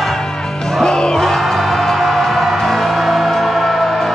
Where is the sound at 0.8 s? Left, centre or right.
Centre.